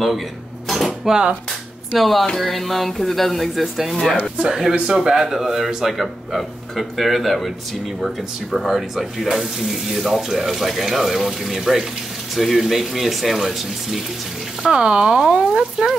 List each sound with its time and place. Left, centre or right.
0.7 s dishes: centre
1.0 s speech: centre
2.0 s a man's voice: centre
3.9 s speech: centre
4.4 s a man's voice: centre
14.7 s speech: right